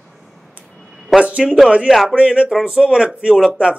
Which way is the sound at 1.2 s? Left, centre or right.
Right.